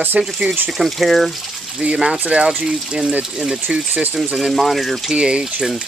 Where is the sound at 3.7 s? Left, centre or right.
Right.